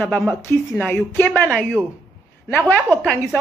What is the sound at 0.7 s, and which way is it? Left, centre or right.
Speech, left.